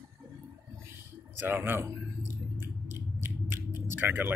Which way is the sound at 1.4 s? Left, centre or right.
Right.